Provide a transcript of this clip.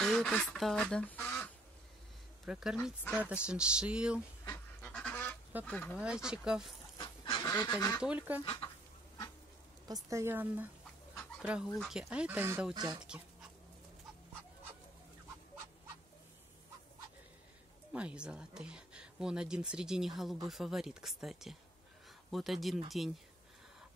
Это стадо. Прокормить стадо шиншилл, попугайчиков. Это не только постоянно прогулки, а это индоутятки. Мои золотые. Вон один среди них голубой фаворит, кстати. Вот один день.